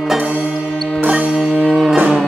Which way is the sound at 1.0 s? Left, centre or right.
Right.